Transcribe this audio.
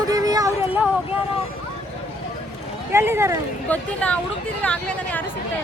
ಹೋಗಿವಿ, ಅವರೆಲ್ಲ ಹೋಗ್ಯಾರ. ಎಲ್ಲಿದಾರ? ಗೊತ್ತಿಲ್ಲ, ಹುಡುಕ್ತಿದ್ವಿ ಆಗ್ಲೇ. ನಾನು ಯಾರು ಸಿಗ್ತಾ.